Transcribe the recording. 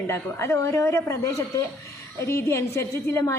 ഉണ്ടാക്കും. അത് ഓരോരോ പ്രദേശത്തെ രീതി അനുസരിച്ച് ചില.